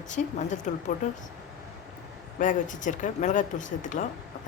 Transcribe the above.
வச்சு மஞ்சள் தூள் போட்டு வேக வச்சு வச்சுருக்கேன். மிளகாய்த்தூள் சேர்த்துக்கலாம்.